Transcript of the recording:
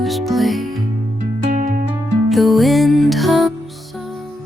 Play. The wind hums.